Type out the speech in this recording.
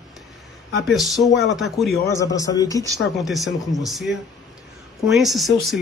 A pessoa, ela tá curiosa para saber o que que está acontecendo com você. Com esse seu silêncio.